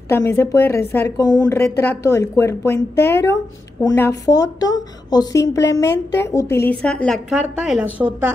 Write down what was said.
También se puede rezar con un retrato del cuerpo entero, una foto o simplemente utiliza la carta de la sota.